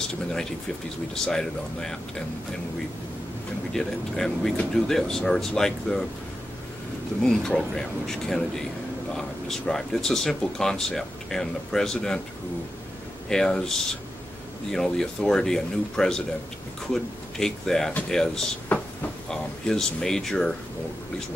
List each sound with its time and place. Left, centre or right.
0.1 s speech: centre
3.7 s speech: centre
7.2 s speech: centre
13.3 s speech: centre
18.7 s a sound: centre
19.2 s speech: centre